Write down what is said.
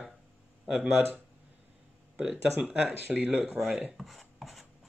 of mud, but it doesn't actually look right.